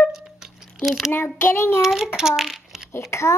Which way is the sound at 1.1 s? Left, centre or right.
Left.